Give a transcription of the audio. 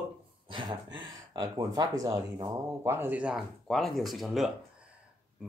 Nguồn phát bây giờ thì nó quá là dễ dàng, quá là nhiều sự chọn lựa.